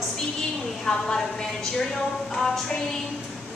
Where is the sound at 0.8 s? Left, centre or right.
Centre.